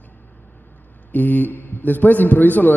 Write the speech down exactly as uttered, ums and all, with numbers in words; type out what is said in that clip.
Y después improviso lo